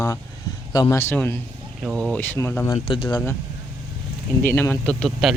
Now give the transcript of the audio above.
Kamason. So small naman to talaga. Hindi naman to total.